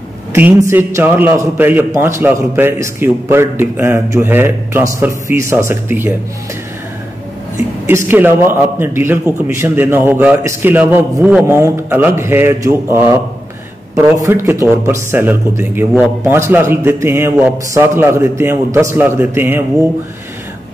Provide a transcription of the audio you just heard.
3 से 4 लाख रुपए या 5 लाख रुपए इसके ऊपर जो है ट्रांसफर फीस आ सकती है। इसके अलावा आपने डीलर को कमीशन देना होगा। इसके अलावा वो अमाउंट अलग है जो आप प्रॉफिट के तौर पर सेलर को देंगे। वो आप 5 लाख देते हैं, वो आप 7 लाख देते हैं, वो 10 लाख देते हैं, वो।